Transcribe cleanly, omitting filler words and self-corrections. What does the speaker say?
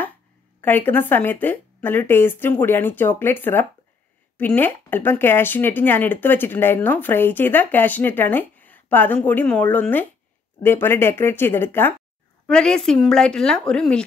കഴിക്കുന്ന സമയത്ത് നല്ലൊരു ടേസ്റ്റും കൂടിയാണ് ഈ ചോക്ലേറ്റ് സിറപ്പ്. പിന്നെ അല്പം കാഷ്യൂനട്ട് ഞാൻ എടുത്ത് വെച്ചിട്ടുണ്ടായിരുന്നു, ഫ്രൈ ചെയ്ത കാഷ്യൂനട്ടാണ്. അപ്പോൾ അതും കൂടി മുകളിലൊന്ന് ഇതേപോലെ ഡെക്കറേറ്റ് ചെയ്തെടുക്കാം. വളരെ സിമ്പിളായിട്ടുള്ള ഒരു മിൽക്ക്